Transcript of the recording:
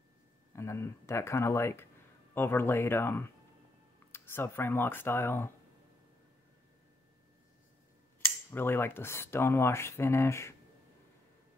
And then that kind of like overlaid subframe lock style. Really like the stonewash finish.